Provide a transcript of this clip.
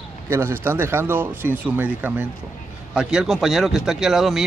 Que las están dejando sin su medicamento. Aquí el compañero que está aquí al lado mío.